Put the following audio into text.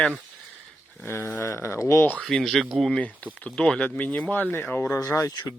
Лох, він же гумі. Тобто догляд мінімальний, а урожай чудовий.